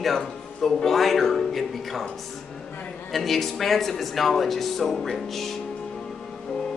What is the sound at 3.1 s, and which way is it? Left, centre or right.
Speech, centre.